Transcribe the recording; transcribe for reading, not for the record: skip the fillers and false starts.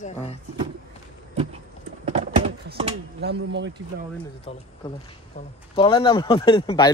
खासै राम्रो मकै टिप्न आउँदैन रहेछ तल। तल। तल राम्रो आउँदैन भाइ।